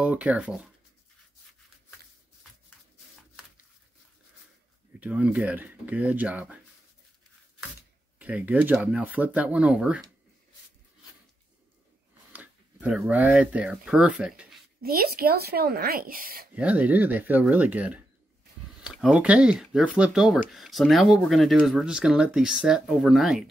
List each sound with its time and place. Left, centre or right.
0.0 s speech: centre
5.0 s speech: centre
8.2 s speech: centre
12.3 s speech: centre
14.8 s speech: right
16.5 s speech: centre